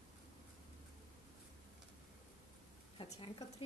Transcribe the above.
Heb je enkel?